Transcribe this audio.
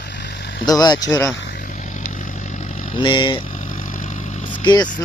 До вечора не скисне.